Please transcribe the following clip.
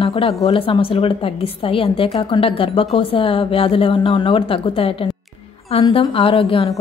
కూడా ఆ గోళ్ళ సమస్యలు కూడా తగ్గిస్తాయి. అంతేకాకుండా గర్భకోశ వ్యాధులు ఏమన్నా ఉన్నా కూడా తగ్గుతాయట. అందం, ఆరోగ్యం.